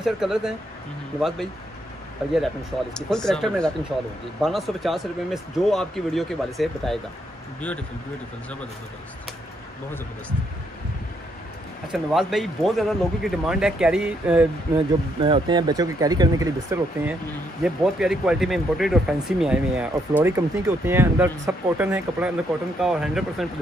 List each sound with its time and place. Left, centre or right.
0.0 s speech: centre
2.3 s speech: centre
11.9 s speech: centre
15.1 s speech: right; by 23.4 s centre